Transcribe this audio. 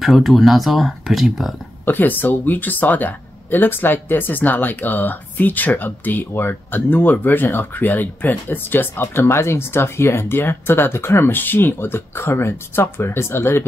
ProDual nozzle printing bug. Okay, so we just saw that. It looks like this is not like a feature update or a newer version of Creality Print. It's just optimizing stuff here and there so that the current machine or the current software is a little bit